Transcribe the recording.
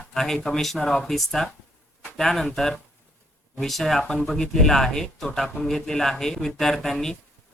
आहे कमिशनर ऑफिसचा. त्यानंतर विषय आपण बघितलेला आहे, तो टाकून घेतलेला आहे विद्यार्थ्यांनी.